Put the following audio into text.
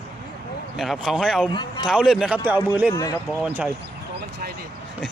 นะครับเขาให้เอาเท้าเล่นนะครับ แต่เอามือเล่นนะครับพอวันชัย พอมันชัยดิ